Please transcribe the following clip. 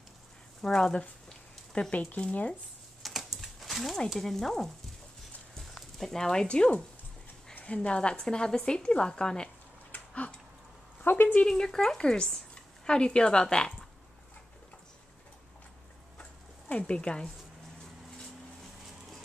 Where all the baking is? No, I didn't know. But now I do. And now that's going to have a safety lock on it. Oh, Hogan's eating your crackers. How do you feel about that? Hi, big guy.